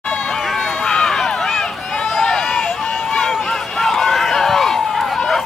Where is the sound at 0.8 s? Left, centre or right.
Centre.